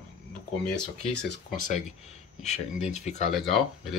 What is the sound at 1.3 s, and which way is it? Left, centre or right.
Speech, left.